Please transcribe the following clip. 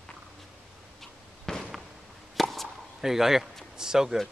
Here you go, here. It's so good.